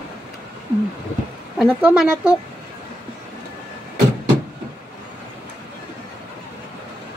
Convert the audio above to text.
Ano to? Manatok.